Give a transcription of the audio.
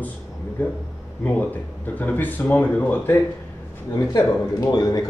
Omega 0t. Dakle, napisao sam omega 0t, da mi treba omega 0 ili neka